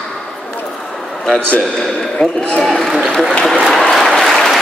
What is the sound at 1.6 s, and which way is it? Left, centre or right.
Speech, centre.